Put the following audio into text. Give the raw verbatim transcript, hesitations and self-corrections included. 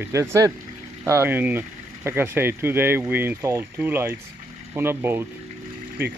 That's it. Uh, and like I say, today we installed two lights on a boat.